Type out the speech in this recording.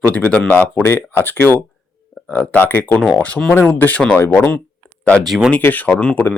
প্রতিবেদন না পড়ে আজকেও তাকে কোনো অসম্মানের উদ্দেশ্য নয়, বরং তার জীবনীকে স্মরণ করে।